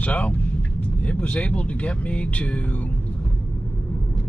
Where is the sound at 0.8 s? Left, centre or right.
Left.